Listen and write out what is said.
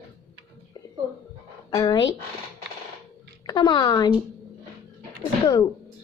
Alright. Come on. Let's go.